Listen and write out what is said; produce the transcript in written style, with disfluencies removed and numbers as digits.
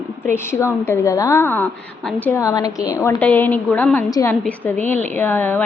ఫ్రెష్గా ఉంటుంది కదా, మంచిగా మనకి వంట చేయడానికి కూడా మంచిగా అనిపిస్తుంది.